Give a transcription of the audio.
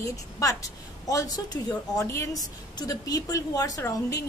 but also to your audience, to the people who are surrounding.